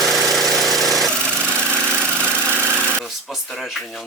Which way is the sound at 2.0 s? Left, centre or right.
Right.